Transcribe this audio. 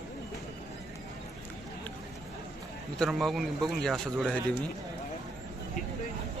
मित्रांनो, बघून बघून घ्या, असा जोड आहे देवणी.